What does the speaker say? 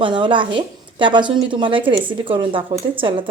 बनवला आहे. त्यापासून मी तुम्हाला एक रेसिपी करून दाखवते. चला तर.